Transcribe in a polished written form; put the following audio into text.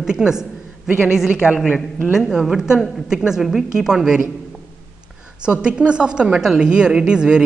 Thickness we can easily calculate. Length, width and thickness will be keep on varying. So thickness of the metal here it is varying.